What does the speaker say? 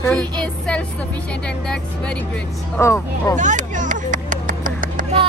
She is self-sufficient and that's very great. Oh.